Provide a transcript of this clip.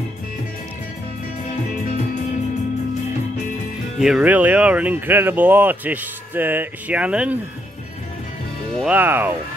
You really are an incredible artist, Shannon. Wow.